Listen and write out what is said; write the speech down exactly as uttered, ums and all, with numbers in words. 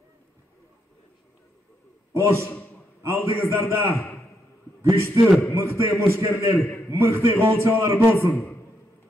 Ош, алдыңыздарда күчтүү, мыкты мушкерлер, мыкты кол чабуулар болсун.